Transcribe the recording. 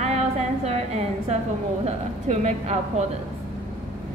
IR sensor and servo motor to make our products.